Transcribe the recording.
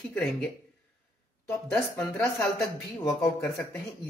ठीक रहेंगे तो आप 10-15 साल तक भी वर्कआउट कर सकते हैं।